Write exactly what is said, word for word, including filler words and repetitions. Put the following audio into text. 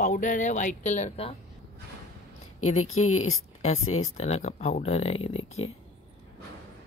Powder है white colour का, ये देखिए, ये इस ऐसे इस तरह का पाउडर है, ये देखिए।